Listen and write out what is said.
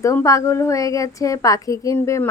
একদম পাগল হয়ে গেছে, পাখি কিনবে।